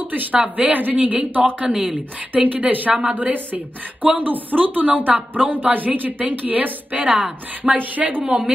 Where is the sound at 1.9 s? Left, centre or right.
Right.